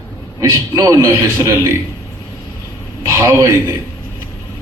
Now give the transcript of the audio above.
ವಿಷ್ಣು ಅನ್ನೋ ಹೆಸರಲ್ಲಿ ಭಾವ ಇದೆ.